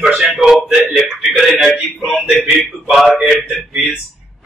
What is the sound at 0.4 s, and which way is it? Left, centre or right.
Speech, centre.